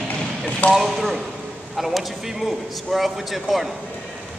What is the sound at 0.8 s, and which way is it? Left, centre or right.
A man's voice, centre.